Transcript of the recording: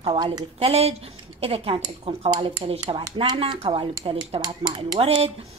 قوالب الثلج، إذا كانت عندكم قوالب ثلج تبعت نعناع، قوالب ثلج تبعت ماء الورد.